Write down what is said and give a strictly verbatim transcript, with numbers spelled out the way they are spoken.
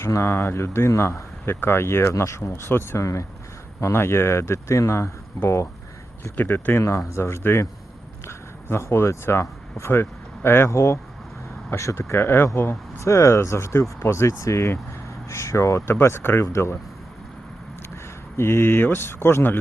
Кожна людина, яка є в нашому соціумі, вона є дитина, бо тільки дитина завжди знаходиться в его. А що таке его? Це завжди в позиції, що тебе скривдили. І ось кожна